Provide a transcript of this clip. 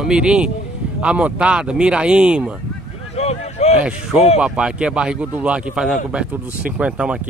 Mirim, a montada, Miraíma. É show, papai. Aqui é Barrigudo do Lar, aqui fazendo a cobertura dos cinquentão aqui.